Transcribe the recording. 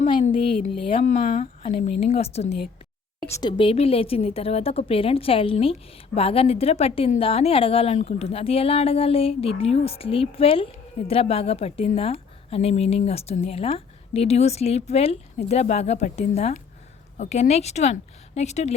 ఏమైంది, లే అమ్మా అనే మీనింగ్ వస్తుంది. నెక్స్ట్, బేబీ లేచింది తర్వాత ఒక పేరెంట్ చైల్డ్ని బాగా నిద్ర పట్టిందా అని అడగాలనుకుంటుంది. అది ఎలా అడగాలి? Did you sleep well? నిద్ర బాగా పట్టిందా అనే మీనింగ్ వస్తుంది. ఎలా? Did you sleep well? నిద్ర బాగా పట్టిందా? Okay, next one. Next.